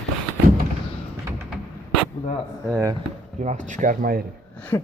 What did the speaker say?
Bu da günah çıkarma yeri.